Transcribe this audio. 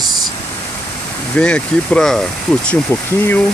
Vem aqui para curtir um pouquinho.